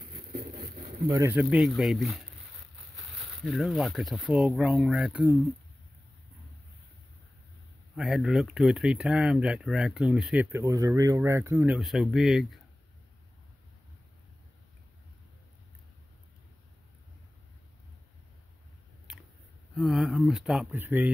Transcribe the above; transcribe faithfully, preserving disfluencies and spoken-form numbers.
But it's a big baby. It looks like it's a full-grown raccoon. I had to look two or three times at the raccoon to see if it was a real raccoon. It was so big. All right, I'm gonna stop this video.